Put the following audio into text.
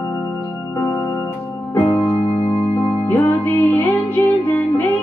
You're the engine that makes.